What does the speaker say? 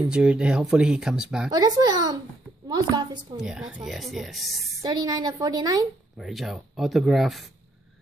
Injured. Hopefully he comes back. Oh, that's why Mozgov is playing. Yeah. That's why. Yes, Okay. yes. 39 of 49. Where's your autograph?